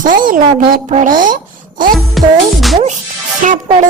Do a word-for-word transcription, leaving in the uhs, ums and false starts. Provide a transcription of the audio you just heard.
সেই লোভে পড়ে একটি দুষ্ট সাপুড়ে।